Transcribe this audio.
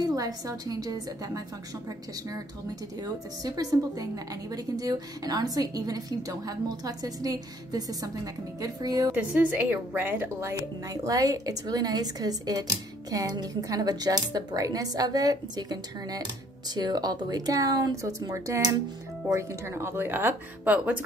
Lifestyle changes that my functional practitioner told me to do. It's a super simple thing that anybody can do, and honestly, even if you don't have mold toxicity, this is something that can be good for you. This is a red light nightlight. It's really nice because you can kind of adjust the brightness of it, so you can turn it to all the way down so it's more dim, or you can turn it all the way up. But what's